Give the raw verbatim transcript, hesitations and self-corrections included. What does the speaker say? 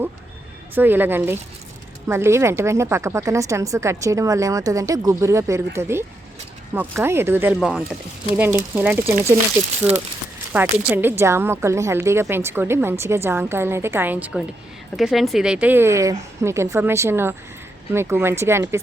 So ఇలాగండి, మళ్ళీ వెంట వెంటనే పక్క పక్కన స్టెమ్స్ కట్ చేయడం వల్ల ఏమవుతుందంటే గుబురుగా పెరుగుతుంది మొక్క, ఎదుగుదల బాగుంటుంది. ఇదండి, ఇలాంటి చిన్న చిన్న టిప్స్ పాటించండి. జామ మొక్కల్ని హెల్తీగా పెంచుకోండి, మంచిగా జామకాయలను అయితే కాయించుకోండి. ఓకే ఫ్రెండ్స్, ఇదైతే మీకు ఇన్ఫర్మేషన్ మీకు మంచిగా అనిపిస్తుంది.